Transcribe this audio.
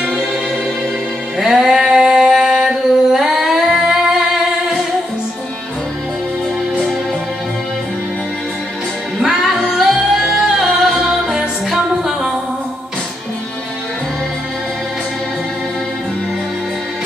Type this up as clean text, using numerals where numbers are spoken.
At last, my love has come along.